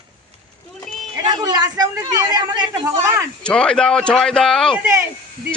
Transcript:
এটা এখন লাস্ট রাউন্ডে দিয়ে দে আমাকে একটা ভগবান। ছয় দাও, ছয় দাও। দিয়ে দে।